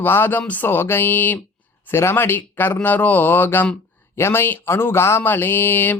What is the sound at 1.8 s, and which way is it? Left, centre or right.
Speech, left.